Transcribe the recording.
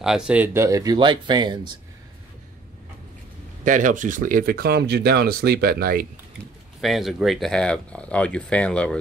I said if you like fans, that helps you sleep. If it calms you down to sleep at night, fans are great to have, all you fan lovers.